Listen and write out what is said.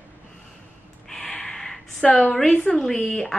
So recently,